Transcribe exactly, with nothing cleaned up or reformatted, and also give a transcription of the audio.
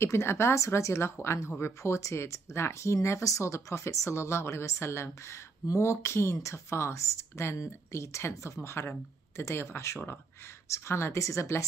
Ibn Abbas radiallahu anhu reported that he never saw the Prophet sallallahu alaihi wasallam more keen to fast than the tenth of Muharram, the day of Ashura. SubhanAllah, this is a blessing.